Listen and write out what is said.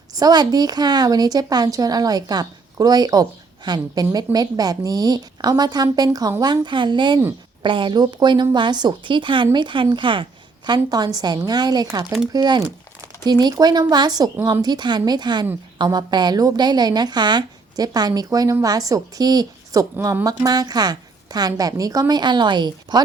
สวัสดีค่ะ วันนี้เจ๊ปานชวนอร่อยกับกล้วยอบ หั่นเป็นเม็ดๆแบบนี้ เอามาทำเป็นของว่างทานเล่น แปรรูปกล้วยน้ำว้าสุกที่ทานไม่ทันค่ะ ขั้นตอนแสนง่ายเลยค่ะเพื่อนๆ ทีนี้กล้วยน้ำว้าสุกงอมที่ทานไม่ทัน เอามาแปรรูปได้เลยนะคะ เจ๊ปานมีกล้วยน้ำว้าสุกที่สุกงอมมากๆค่ะ ทานแบบนี้ก็ไม่อร่อยเพราะ